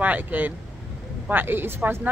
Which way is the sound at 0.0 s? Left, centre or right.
Right.